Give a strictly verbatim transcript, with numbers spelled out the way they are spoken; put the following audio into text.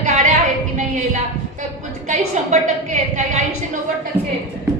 गाड्या आहेत की नाही यायला, का- म्हणजे काही शंभर टक्के आहेत, काही ऐंशी नव्वद टक्के आहेत.